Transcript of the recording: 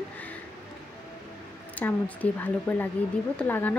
চামচ দিয়ে ভালো করে লাগিয়ে দিব। তো লাগানো।